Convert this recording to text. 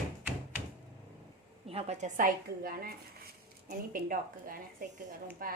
นี่เฮาก็จะใส่เกลือนะ อันนี้เป๋นดอกเกลือนะ ใส่เกลือลงไป